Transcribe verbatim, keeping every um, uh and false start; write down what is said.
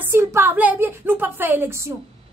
S'il pa vle, ebyen, nou pap fè eleksyon.